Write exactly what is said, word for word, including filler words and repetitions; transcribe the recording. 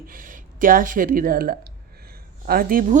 त्या शरीराला. अधिभूत.